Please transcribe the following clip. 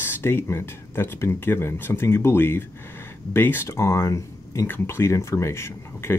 Statement that's been given, something you believe, based on incomplete information. Okay,